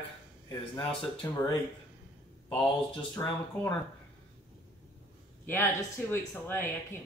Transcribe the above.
It is now September 8th. Fall's just around the corner. Yeah, just 2 weeks away. I can't